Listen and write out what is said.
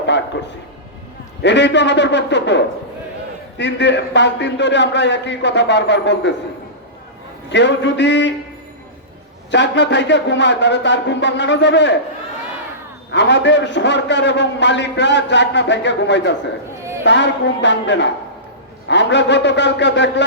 পাঠ করছি। এটাই তো আমাদের বক্তব্য। 3 দিন 5 দিন ধরে আমরা একই কথা বারবার বলতেছি। কেউ যদি জাগনা থাইকা ঘুমায়, তাহলে তার ঘুম ভাঙানো যাবে? আমাদের সরকার এবং মালিকরা জাগনা থাইকা ঘুমাইতেছে, তার ঘুম ভাঙবে না। আমরা গতকালকে দেখলাম।